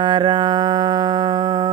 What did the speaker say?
Ram.